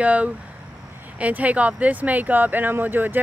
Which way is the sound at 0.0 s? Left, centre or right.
Right.